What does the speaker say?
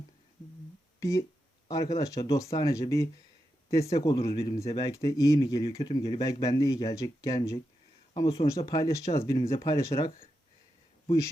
Bir arkadaşça, dostanece bir destek oluruz birbirimize. Belki de iyi mi geliyor, kötü mü geliyor? Belki bende iyi gelecek, gelmeyecek. Ama sonuçta paylaşacağız birbirimize, paylaşarak bu işi.